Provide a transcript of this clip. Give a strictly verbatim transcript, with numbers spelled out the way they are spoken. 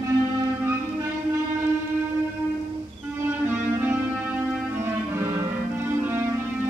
(no speech)